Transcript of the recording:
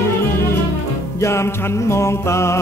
ยามฉันมองตา